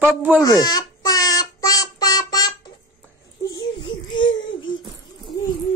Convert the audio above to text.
বলবে।